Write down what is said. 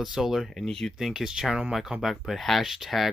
Solar, and if you think his channel might come back, put hashtag.